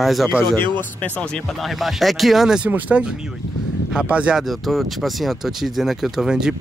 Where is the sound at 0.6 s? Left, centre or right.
Left.